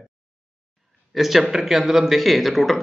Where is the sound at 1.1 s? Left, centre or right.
Centre.